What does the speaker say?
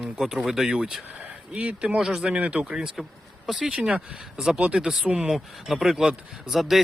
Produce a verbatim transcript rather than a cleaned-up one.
Котру видають. І ти можеш замінити українське посвідчення, заплатити суму, наприклад, за десять.